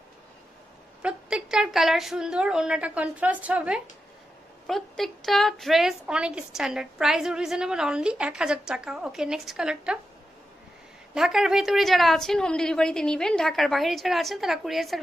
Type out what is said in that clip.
প্রত্যেকটার কালার সুন্দর, ওড়নাটা কন্ট্রাস্ট হবে। প্রত্যেকটা ড্রেস অনেক স্ট্যান্ডার্ড, প্রাইসও রিজনেবল, অনলি 1000 টাকা। ওকে, নেক্সট কালারটা। ঢাকার ভেতরে যারা আছেন হোম ডেলিভারিতে নেবেন, ঢাকার বাইরে যারা আছেন তারা কুরিয়ার।